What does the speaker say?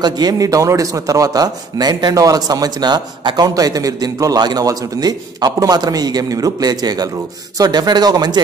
Game ని download చేసుకున్న తర్వాత నింటెండో వాళ్ళకి సంబంధించిన అకౌంట్ తో అయితే మీరు దీంట్లో లాగిన్ అవ్వాల్సి ఉంటుంది. అప్పుడు మాత్రమే ఈ గేమ్ ని మీరు ప్లే చేయగలరు. సో డెఫినెట్ గా ఒక మంచి